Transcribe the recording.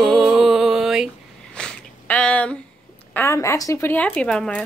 I'm actually pretty happy about my